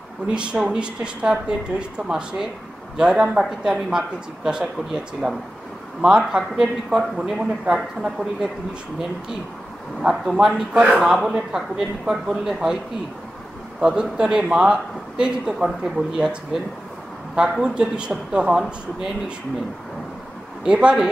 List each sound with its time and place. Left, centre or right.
0.3 s speech: centre
10.2 s speech: centre
13.7 s speech: centre
17.4 s speech: centre
20.6 s speech: centre